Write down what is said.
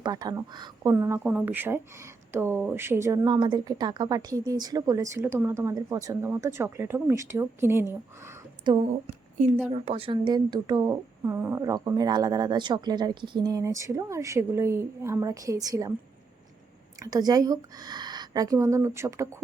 পাঠানো কোনো না কোনো বিষয়। তো সেই জন্য আমাদেরকে টাকা পাঠিয়ে দিয়েছিলো, বলেছিল তোমরা তোমাদের পছন্দ মতো চকলেট হোক মিষ্টি হোক কিনে নিও। তো ইন্দার ওর পছন্দের দুটো রকমের আলাদা আলাদা চকলেট আর কি কিনে এনেছিলো, আর সেগুলোই আমরা খেয়েছিলাম। তো যাই হোক, রাখি বন্ধন উৎসবটা খুব।